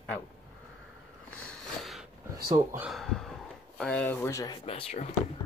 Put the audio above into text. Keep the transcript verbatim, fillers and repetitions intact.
Out. So, uh, where's our headmaster?